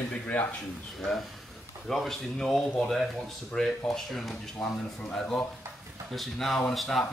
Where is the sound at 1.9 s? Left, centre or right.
Centre.